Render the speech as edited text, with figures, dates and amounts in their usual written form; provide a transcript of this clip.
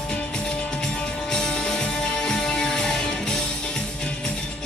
(no speech)